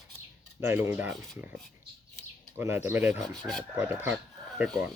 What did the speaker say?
ได้ลงด่านนะครับ ก็น่าจะไม่ได้ทำนะครับ ก็จะพักไปก่อน